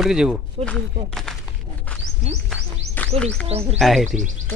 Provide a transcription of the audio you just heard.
କୋଉଠିକି ଯିବୁ? କୋଉଠି ଯିବୁ କହ? କୋଉଠି? ହେଇଠି।